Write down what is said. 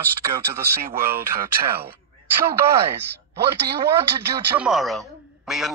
Go to the SeaWorld Hotel. So guys, what do you want to do tomorrow? Me and